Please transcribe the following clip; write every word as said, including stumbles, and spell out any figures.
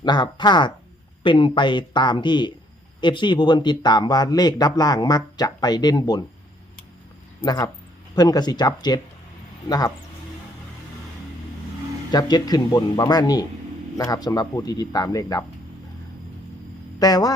นะครับ ถ้าเป็นไปตามที่ FC ผู้เพิ่นติดตามว่าเลขดับล่างมักจะไปเด่นบน นะครับ เพิ่นก็สิจับเจ็ด นะครับ จับเจ็ดขึ้นบนประมาณนี้นะครับสำหรับผู้ที่ติดตามเลขดับ แต่ว่า